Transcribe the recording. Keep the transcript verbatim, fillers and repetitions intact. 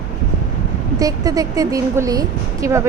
দেখতে দেখতে দিনগুলি কিভাবে।